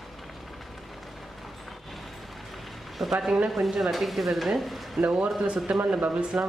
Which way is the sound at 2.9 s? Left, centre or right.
Centre.